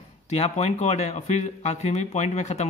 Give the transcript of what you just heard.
तो यहाँ point cord है और फिर आखिरी में पॉइंट में ख़त्म।